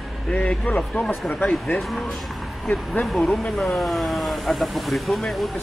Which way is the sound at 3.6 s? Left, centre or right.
Centre.